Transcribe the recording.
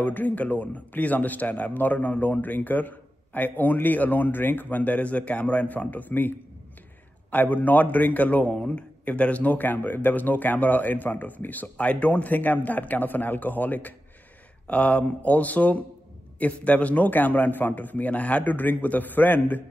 Would drink alone. Please understand, I'm not an alone drinker. I only alone drink when there is a camera in front of me. I would not drink alone if there is no camera, if there was no camera in front of me. So I don't think I'm that kind of an alcoholic. Also, if there was no camera in front of me and I had to drink with a friend,